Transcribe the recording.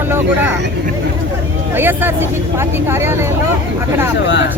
కూడా వైఎస్ఆర్సీపీ పార్టీ కార్యాలయంలో అక్కడ.